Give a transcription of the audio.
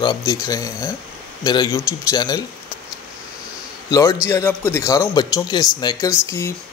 आप देख रहे हैं मेरा YouTube channel Lord जी। आज आपको दिखा रहा हूँ बच्चों के स्नैकर्स की।